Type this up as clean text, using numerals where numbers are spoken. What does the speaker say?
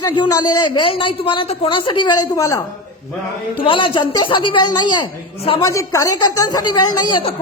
घेऊन आलेले आहे. वेळ नाही तुम्हाला तर कोणासाठी वेळ आहे तुम्हाला? तुम्हाला जनतेसाठी वेळ नाही आहे, सामाजिक कार्यकर्त्यांसाठी वेळ नाही आहे तर.